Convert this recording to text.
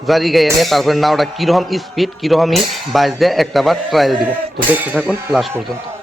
জারি গাইয়ে নিয়ে তারপরে নাওটা কীরকম স্পিড কীরকমই বাইশ দিয়ে একটা বার ট্রায়াল দিব। তো দেখতে থাকুন লাস্ট পর্যন্ত।